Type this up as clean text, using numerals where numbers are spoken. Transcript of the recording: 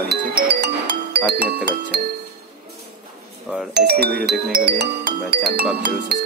नीचे काफ़ी हद तक अच्छा है। और ऐसे वीडियो देखने के लिए हमारे चैनल को आप जरूर सब्सक्राइब।